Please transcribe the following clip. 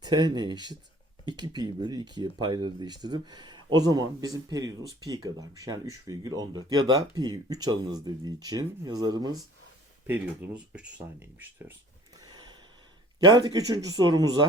T ne eşit? 2 pi bölü 2'ye payları değiştirdim. O zaman bizim periyodumuz pi kadarmış. Yani 3,14 ya da pi 3 alınız dediği için yazarımız periyodumuz 3 saniyeymiş diyoruz. Geldik 3. sorumuza.